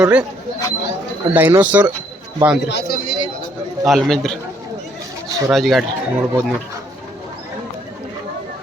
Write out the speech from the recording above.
ನೋಡ್ರಿ, ಡೈನೋಸರ್ ಬಾ ಅಂತ್ರಿ ಆಲ್ಮೇದ್ರಿ. ಸ್ವರಾಜ್ ಗಾಡಿ ನೋಡ್ಬೋದು ನೋಡ್ರಿ.